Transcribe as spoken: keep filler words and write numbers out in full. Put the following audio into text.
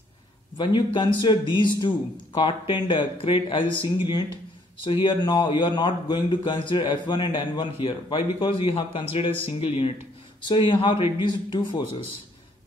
When you consider these two, cart and uh, crate, as a single unit, so here now you are not going to consider F one and N one here. Why? Because you have considered a single unit. So you have reduced two forces.